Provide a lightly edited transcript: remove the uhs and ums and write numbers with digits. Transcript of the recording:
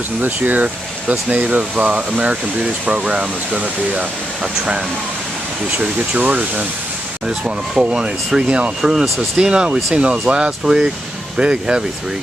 And this year, this Native American Beauties program is going to be a trend. Be sure to get your orders in. I just want to pull one of these 3-gallon Prunus Hastina. We've seen those last week. Big, heavy 3